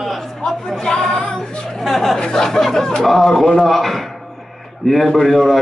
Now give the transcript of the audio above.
ああ、こんな2年ぶりのライ